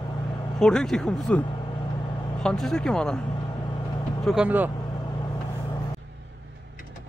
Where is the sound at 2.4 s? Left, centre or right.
Centre.